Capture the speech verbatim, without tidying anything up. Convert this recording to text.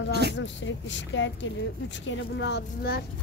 Lazım, sürekli şikayet geliyor. Üç kere bunu aldılar.